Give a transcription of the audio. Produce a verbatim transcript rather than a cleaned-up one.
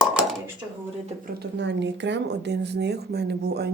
Якщо говорити про тональний крем, один з них в мене був.